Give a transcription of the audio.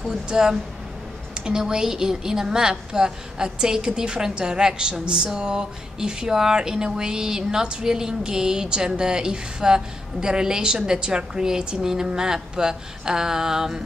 Could in a way in a map take different directions. So if you are in a way not really engaged, and if the relation that you are creating in a map